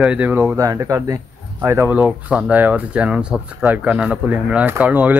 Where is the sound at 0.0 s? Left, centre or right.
Centre.